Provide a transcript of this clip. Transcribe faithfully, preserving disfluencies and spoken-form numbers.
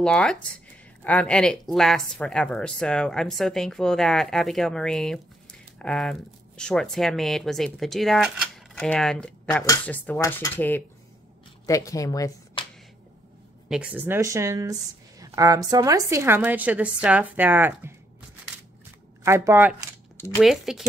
Lot, um, and it lasts forever. So I'm so thankful that Abigail Marie um, Schwartz Handmade was able to do that. And that was just the washi tape that came with Nix's Notions. Um, so I wanna see how much of the stuff that I bought with the kit.